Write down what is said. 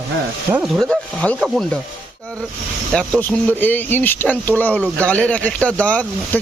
হ্যাঁ, ধরে দেখ, হালকা ফোনটা। আর এত সুন্দর এই ইনস্ট্যান্ট তোলা হলো, গালের এক একটা দাগ।